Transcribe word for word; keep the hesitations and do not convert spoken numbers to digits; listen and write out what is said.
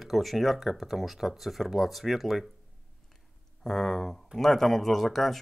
Очень яркая, потому что циферблат светлый. На этом обзор заканчивается.